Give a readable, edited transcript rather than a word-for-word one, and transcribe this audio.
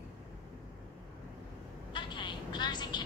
Okay, closing.